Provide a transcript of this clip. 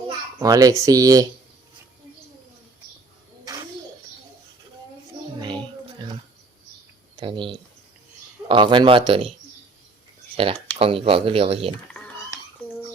อ๋อ เลข 4 ไหน เอา ตัวนี้ ออกแม่นบ่ตัวนี้ ใช่ล่ะ กล้องอีพ่อคือเหลียวบ่เห็น